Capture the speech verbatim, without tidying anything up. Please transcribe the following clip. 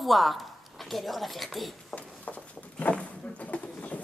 Voir. À quelle heure la Ferté?